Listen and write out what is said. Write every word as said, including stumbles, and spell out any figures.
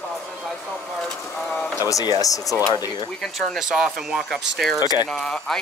Buses, I sell parts. Um, That was a yes. It's a little hard to hear. We can turn this off and walk upstairs. Okay. And, uh, I